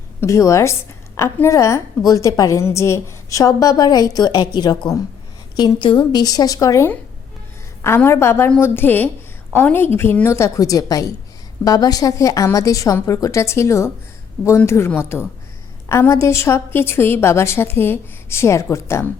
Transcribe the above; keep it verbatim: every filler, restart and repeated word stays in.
Viewers, আপনারা বলতে পারেন যে সব বাবারাই তো একই রকম, কিন্তু বিশ্বাস করেন, আমার বাবার মধ্যে অনেক ভিন্নতা খুঁজে পাই। বাবার সাথে আমাদের সম্পর্কটা ছিল বন্ধুর মতো। আমাদের সব কিছুই বাবার সাথে শেয়ার করতাম।